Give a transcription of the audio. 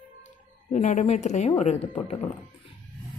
இது நடுமையத்துலேயும் ஒரு இது போட்டுக்கலாம்.